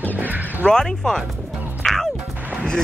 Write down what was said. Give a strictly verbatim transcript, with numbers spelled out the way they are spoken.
Riding fun. Ow! This is